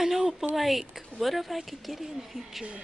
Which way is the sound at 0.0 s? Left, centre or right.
Centre.